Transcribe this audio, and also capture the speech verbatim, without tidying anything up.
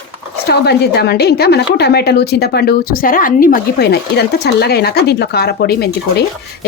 Stove బంద్ చేద్దామండి. ఇంకా మనకు టమాటాలు, చింతపండు చూసారా, అన్నీ మగ్గిపోయినాయి. ఇదంతా చల్లగా అయినాక దీంట్లో కారపొడి, మెంతి పొడి.